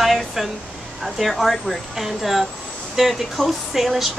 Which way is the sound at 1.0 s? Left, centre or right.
Centre.